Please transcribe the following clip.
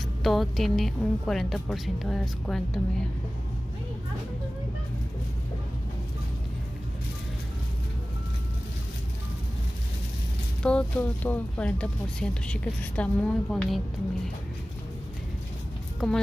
Todo tiene un 40% de descuento, miren. Todo, todo, todo 40%, chicas. Está muy bonito, miren. Como